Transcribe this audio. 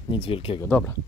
Nic wielkiego. Dobra.